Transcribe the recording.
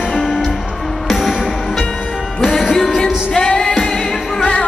Where you can stay forever.